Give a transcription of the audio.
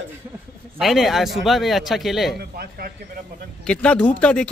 नहीं नहीं, आज सुबह में अच्छा खेले। कितना धूप था देखिए।